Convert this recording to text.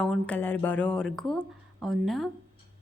Brown colour ಬರೋವರೆಗೂ ಅವನ್ನ.